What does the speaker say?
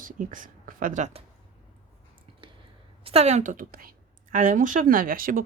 X kwadrat. Wstawiam to tutaj, ale muszę w nawiasie, bo